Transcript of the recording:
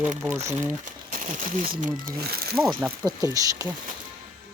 Обожнюю. Так, візьму дві. Можна потрішки.